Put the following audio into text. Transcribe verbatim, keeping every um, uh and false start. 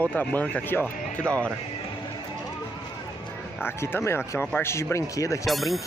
Outra banca aqui, ó. Que da hora. Aqui também, ó. Aqui é uma parte de brinquedo. Aqui, ó. Brinquedo.